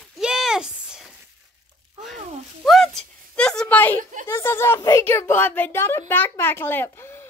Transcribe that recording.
Yes! What? This is a finger puppet, not a backpack clip.